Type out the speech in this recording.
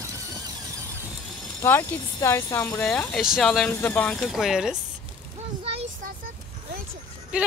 Park et istersen buraya. Eşyalarımızı da banka koyarız. Biraz daha istersen öyle çekeyim.